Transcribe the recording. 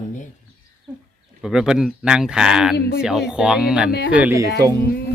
เพิ่นนั่งทานเสียวของอันเคอรี่ส่ง